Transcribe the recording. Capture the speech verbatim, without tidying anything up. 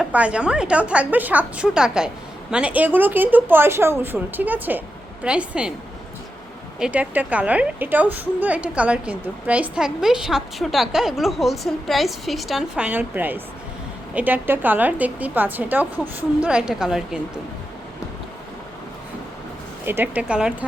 পায়জামা, এটাও থাকবে সাতশো টাকায়। মানে এগুলো কিন্তু পয়সা উসুল, ঠিক আছে? Price same. এটা একটা কালার, এটাও সুন্দর একটা কালার কিন্তু। প্রাইস থাকবে সাতশো টাকা। এগুলো wholesale price, fixed and final price. এটা একটা কালার দেখতেই পাচ্ছেন, এটাও খুব সুন্দর একটা কালার কিন্তু। এটা একটা কালার।